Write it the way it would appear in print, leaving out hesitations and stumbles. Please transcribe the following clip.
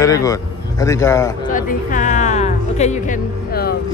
Very good. สวัสดีค่ะ สวัสดีค่ะ Okay, you can.